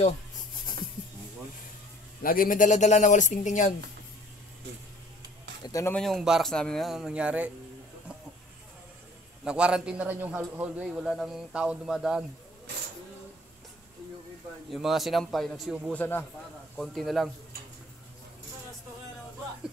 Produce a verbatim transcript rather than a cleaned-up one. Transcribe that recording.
Lagi may dala-dala na walis tingting yan. Ito naman yung barracks namin ngayon. Ano nangyari? Na-quarantine na rin yung hall- hallway. Wala nang taong dumadaan. Yung mga sinampay, nagsiubusan na. Konti na lang.